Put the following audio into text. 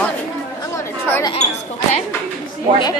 I'm going to try to ask, okay? Okay.